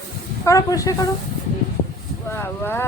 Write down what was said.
করো, পরিষ্কার করো। বাবা।